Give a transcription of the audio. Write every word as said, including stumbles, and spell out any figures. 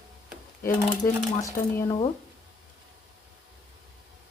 এর মধ্যে মাছটা নিয়ে নেব।